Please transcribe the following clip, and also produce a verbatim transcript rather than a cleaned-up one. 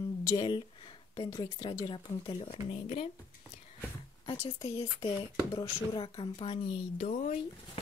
Gel pentru extragerea punctelor negre. Aceasta este broșura campaniei doi.